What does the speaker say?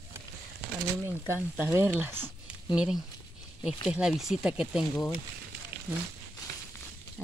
A mí me encanta verlas. Miren, esta es la visita que tengo hoy.